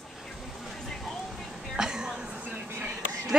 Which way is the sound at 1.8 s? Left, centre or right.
Centre.